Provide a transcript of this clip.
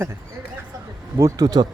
বুট্টু।